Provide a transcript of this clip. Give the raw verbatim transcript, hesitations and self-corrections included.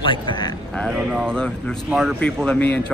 Like that? I don't know. They're, they're smarter people than me in charge.